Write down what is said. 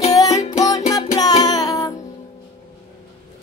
เดือนโอนมะปราง